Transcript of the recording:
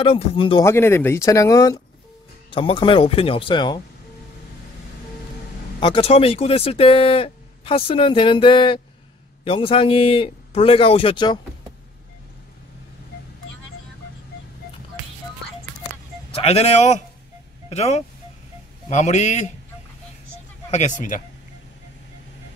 다른 부분도 확인해야 됩니다. 이 차량은 전방 카메라 옵션이 없어요. 아까 처음에 입고됐을 때 파스는 되는데 영상이 블랙아웃이었죠? 잘 되네요. 그죠? 마무리 하겠습니다.